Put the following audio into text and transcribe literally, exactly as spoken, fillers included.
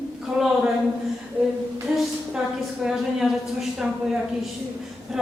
Kolorem. Też takie skojarzenia, że coś tam po jakiejś